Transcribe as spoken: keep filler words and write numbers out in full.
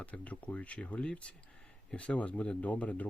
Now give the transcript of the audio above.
В друкуючій голівці, і все у вас буде добре.